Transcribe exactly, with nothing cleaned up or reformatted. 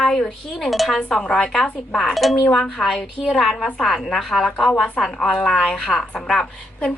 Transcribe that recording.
อยู่ที่ หนึ่งพันสองร้อยเก้าสิบ บาท จะมีวางขายอยู่ที่ร้านวสันต์นะคะ แล้วก็วสันต์ออนไลน์ค่ะสำหรับเ